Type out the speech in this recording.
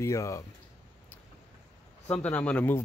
The something I'm going to move